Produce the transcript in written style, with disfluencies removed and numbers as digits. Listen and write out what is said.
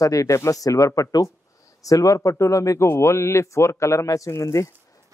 ఈ టైప్ లో సిల్వర్ పట్టు. సిల్వర్ పట్టులో మీకు only 4 colour matching ఉంది.